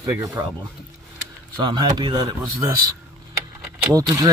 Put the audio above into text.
Bigger problem. So I'm happy that it was this voltage.